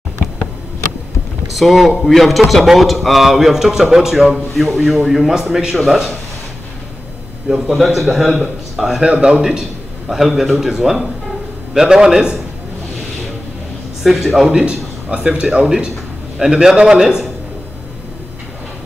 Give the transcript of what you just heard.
So we have talked about you must make sure that you have conducted a health audit. A health audit is one. The other one is safety audit, a safety audit, and the other one is